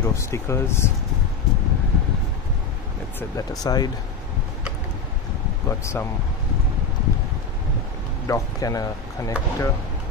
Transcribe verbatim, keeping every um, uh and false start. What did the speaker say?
Stickers. Let's set that aside. Got some dock and a connector.